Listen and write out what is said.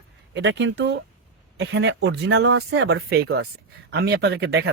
এটা কিন্তু এখানে অরিজিনালও আছে আবার ফেকও আছে। আমি আপনাদেরকে দেখা।